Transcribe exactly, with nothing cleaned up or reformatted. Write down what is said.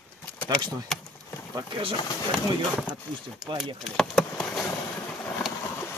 Так что покажем, как мы ее отпустим. Поехали.